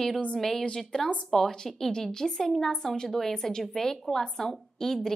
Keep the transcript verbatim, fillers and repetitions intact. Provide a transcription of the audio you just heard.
Os meios de transporte e de disseminação de doença de veiculação hídrica.